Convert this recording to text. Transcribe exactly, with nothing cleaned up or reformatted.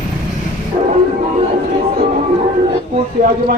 Schools యాజమాన్యం.